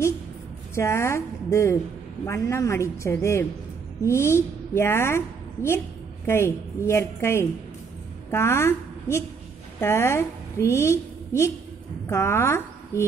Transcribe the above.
ச து வண்ணம் அடித்தது. இ ய இற்கை இயற்கை. க இத் த ரி இக் கா.